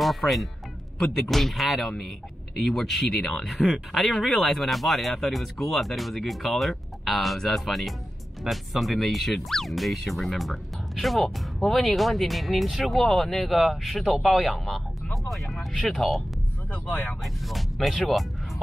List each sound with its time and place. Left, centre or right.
0.0 s music: centre
0.9 s speech: centre
16.7 s speech: left
17.2 s speech: centre